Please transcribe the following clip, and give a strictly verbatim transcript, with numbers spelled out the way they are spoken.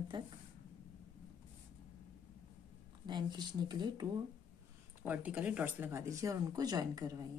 तक लाइन खींचने के लिए to vertically dots लगा दीजिए और उनको ज्वाइन करवाइए।